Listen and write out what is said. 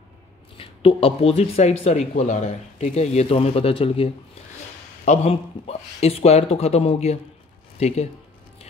तो opposite sides are equal आ रहा है, ठीक है, ये तो हमें पता चल गया। अब हम स्क्वायर तो ख़त्म हो गया, ठीक है।